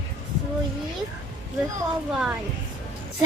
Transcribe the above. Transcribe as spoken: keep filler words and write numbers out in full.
Своїх вихованців.